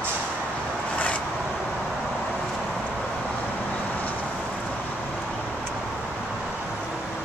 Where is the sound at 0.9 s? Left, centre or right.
Left.